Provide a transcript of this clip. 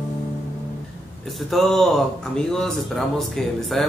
Esto es todo, amigos, esperamos que les haya